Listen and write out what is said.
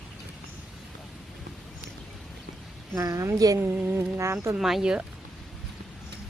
น้ำเย็นน้ำต้นไม้เยอะ